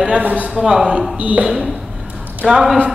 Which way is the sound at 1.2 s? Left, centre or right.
Right.